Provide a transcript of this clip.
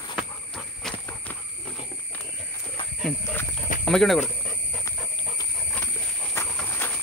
അമ്മയ്ക്കുണ്ടേ കൊടുക്കും.